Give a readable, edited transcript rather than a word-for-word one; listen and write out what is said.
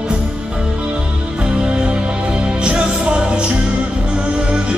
Just what the truth.